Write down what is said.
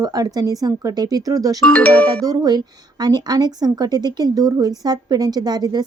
अडचणी, संकटे, पितृदोष, शत्रुबाधा दूर होईल आणि अनेक संकटे देखील दूर होईल. 7 पिढ्यांचे दारिद्र्य.